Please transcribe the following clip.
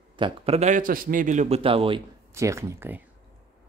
Так, продается с мебелью, бытовой техникой.